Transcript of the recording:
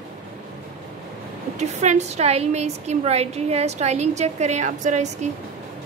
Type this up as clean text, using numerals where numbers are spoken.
Different style में इसकी embroidery है। स्टाइलिंग चेक करें आप ज़रा इसकी।